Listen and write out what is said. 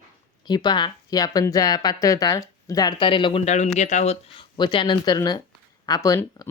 ही पहा, ही आपण पातळ तार जाड तारेला गुंडाळून घेत आहोत व त्यानंतरनं आपण.